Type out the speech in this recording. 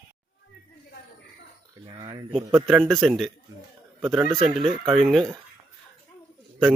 32 saint, 32 സെന്റിൽ കഴുങ്ങ്. തെങ്ങ്.